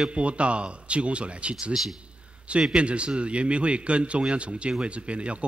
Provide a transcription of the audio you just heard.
拨到区公所来去执行，所以变成是原民会跟中央重建会这边呢要共。